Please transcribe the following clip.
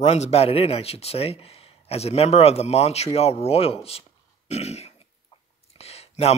Runs batted in, I should say, as a member of the Montreal Royals. Now,